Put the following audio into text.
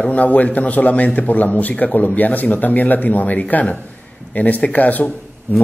Una vuelta no solamente por la música colombiana, sino también latinoamericana. En este caso,